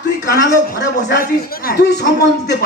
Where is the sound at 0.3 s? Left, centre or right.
Left.